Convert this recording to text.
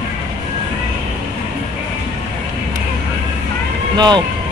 No.